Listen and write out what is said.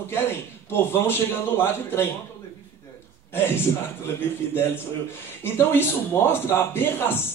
Querem povão chegando lá de trem. É, exato, Levy Fidelix foi eu. Então isso mostra a aberração.